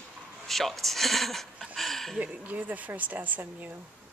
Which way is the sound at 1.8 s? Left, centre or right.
Centre.